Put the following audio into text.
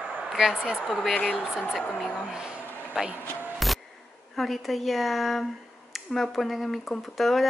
Gracias por ver el sunset conmigo. Bye. Ahorita ya me voy a poner en mi computadora.